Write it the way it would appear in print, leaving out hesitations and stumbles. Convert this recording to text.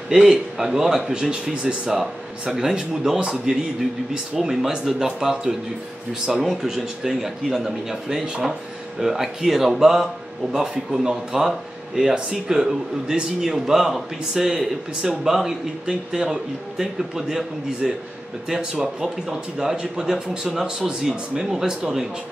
E agora que a gente fez essa grande mudança, eu diria, do bistrô, mas mais da parte do salão que a gente tem aqui lá na minha frente, hein? Aqui era o bar, o bar ficou na entrada, e assim que eu desenhei o bar, eu pensei o bar ele tem que poder, como dizer, ter sua própria identidade e poder funcionar sozinho, mesmo o restaurante.